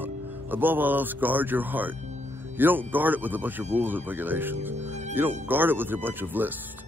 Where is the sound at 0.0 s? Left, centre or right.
Centre.